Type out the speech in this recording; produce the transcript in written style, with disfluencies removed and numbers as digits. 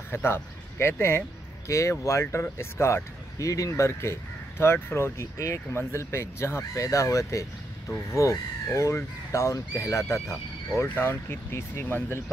खिताब। कहते हैं कि वाल्टर स्कॉट एडिनबर्ग के थर्ड फ्लोर की एक मंजिल पे जहां पैदा हुए थे तो वो ओल्ड टाउन कहलाता था। ओल्ड टाउन की तीसरी मंजिल पर।